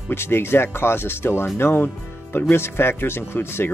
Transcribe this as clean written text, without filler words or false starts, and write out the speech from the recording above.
which the exact cause is still unknown, but risk factors include cigarette.